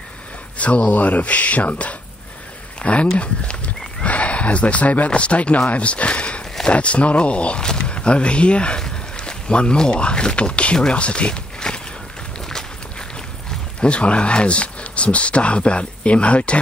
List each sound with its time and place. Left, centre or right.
0.6 s speech: left
13.7 s speech: left